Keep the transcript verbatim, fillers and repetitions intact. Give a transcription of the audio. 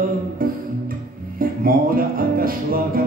Мода отошла.